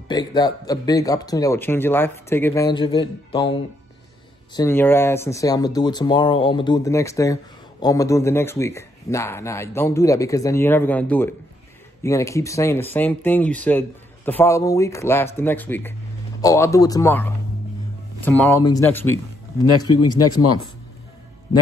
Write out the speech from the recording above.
A big opportunity that will change your life. Take advantage of it. Don't sit in your ass and say, I'm going to do it tomorrow, or I'm going to do it the next day, or I'm going to do it the next week. Nah, don't do that, because then you're never going to do it. You're going to keep saying the same thing you said the following week, the next week. Oh, I'll do it tomorrow. Tomorrow means next week. The next week means next month.